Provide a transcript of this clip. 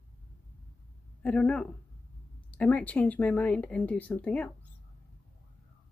I don't know. I might change my mind and do something else.